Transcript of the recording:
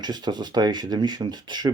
Czysto zostaje 73.